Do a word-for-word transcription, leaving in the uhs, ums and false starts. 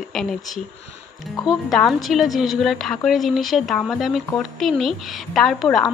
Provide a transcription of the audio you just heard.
এনেছি। খুব দাম ছিল জিনিসগুলো, ঠাকুরের জিনিসের দামাদামি করতে নেই। তারপর।